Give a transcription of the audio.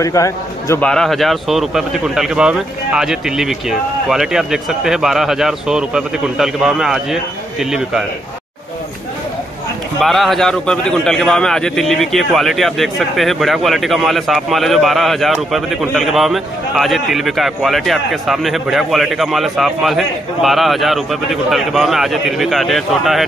का है जो 12,100 रुपये प्रति क्विंटल के भाव में आज ये तिल्ली बिकी है। क्वालिटी आप देख सकते हैं, 12,100 रुपये प्रति क्विंटल के भाव में आज ये तिल्ली बिका है। 12,000 रुपये प्रति क्विंटल के भाव में आज ये तिल्ली बिकी है। क्वालिटी आप देख सकते हैं, बढ़िया क्वालिटी का माल है, साफ माल है जो 12,000 रुपये प्रति क्विंटल के भाव में आज ये तिल बिका है। क्वालिटी आपके सामने है, बढ़िया क्वालिटी का माल है, साफ माल है। 12,000 रुपये प्रति क्विंटल के भाव में आज ये तिल बिका है। ढेर छोटा है।